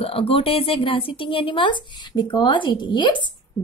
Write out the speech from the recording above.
goat is a grass eating animals? Because it eats